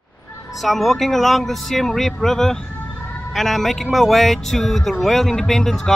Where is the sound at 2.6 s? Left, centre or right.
Left.